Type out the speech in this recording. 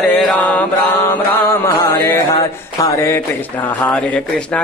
Hare Ram Ram Ram Hare Hare, Hare Krishna Hare Krishna.